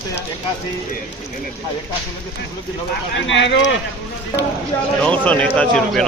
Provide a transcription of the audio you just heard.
81, 81 લગી, 981. 981 રૂપિયાનો.